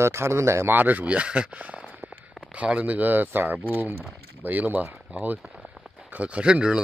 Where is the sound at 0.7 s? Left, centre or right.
Right.